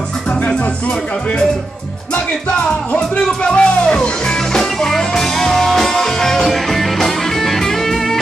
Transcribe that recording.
Nessa sua cabeça. Na guitarra, Rodrigo Pelô!